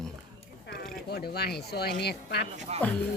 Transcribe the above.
ก็เดี๋ยวว่าให้ซอยเนี่ยปั๊บ